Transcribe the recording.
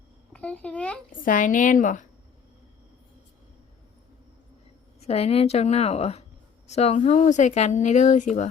สายแน่นบ่ สายแน่นจังหน้าบ่ สองเฮาใส่กันในเด้อสิบ่